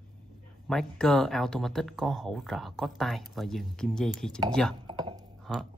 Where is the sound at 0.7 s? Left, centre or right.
Centre.